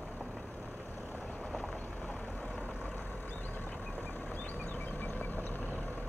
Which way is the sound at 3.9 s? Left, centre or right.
Left.